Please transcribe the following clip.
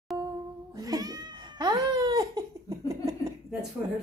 Hi. That's for her.